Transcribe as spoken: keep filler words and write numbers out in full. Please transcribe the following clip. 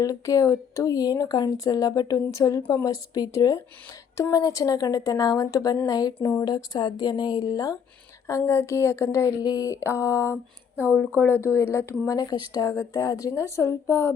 ಬೆಳಗ್ಗೆ ಹೊತ್ತು ಏನು ಕಾಣಿಸಲ್ಲ, ಬಟ್ ಒಂದು ಸ್ವಲ್ಪ ಮಸ್ತ್ ಬಿದ್ದರೆ ತುಂಬಾ ಚೆನ್ನಾಗಿ ಕಾಣುತ್ತೆ. ನಾವಂತೂ ಬಂದು ನೈಟ್ ನೋಡೋಕ್ಕೆ ಸಾಧ್ಯನೇ ಇಲ್ಲ. ಹಾಗಾಗಿ ಯಾಕಂದರೆ ಇಲ್ಲಿ ನಾವು ಉಳ್ಕೊಳ್ಳೋದು ಎಲ್ಲ ತುಂಬಾ ಕಷ್ಟ ಆಗುತ್ತೆ. ಆದ್ದರಿಂದ ಸ್ವಲ್ಪ.